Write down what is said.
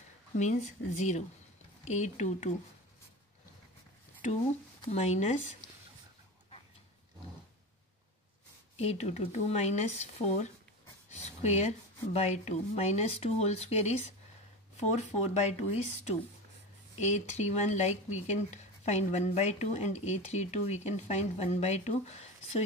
Means 0. A22 2 minus A22 2 minus 4 square by 2 minus 2 whole square is 4, 4 by 2 is 2. A31 like we can find 1 by 2 and A32 we can find 1 by 2. So